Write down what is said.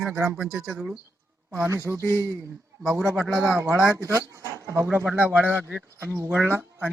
ग्रामपंचायतच्या जवळून. मग आम्ही शेवटी बाबुराव पाटलाचा वाडा आहे तिथं, बाबुराव पाटला वाड्याचा गेट आम्ही उघडला आणि.